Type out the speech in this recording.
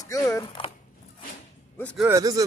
Good. Looks good. This is